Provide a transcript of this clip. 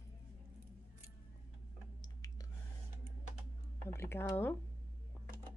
Aplicado.